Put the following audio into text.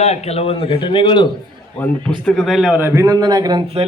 ಕೆಲವೊಂದು ಘಟನೆಗಳು ಒಂದು ಪುಸ್ತಕದಲ್ಲಿ, ಅವರ ಅಭಿನಂದನಾ ಗ್ರಂಥದಲ್ಲಿ.